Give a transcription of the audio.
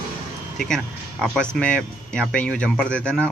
ठीक है ना। आपस में यहाँ पे यूँ जंपर दे देना।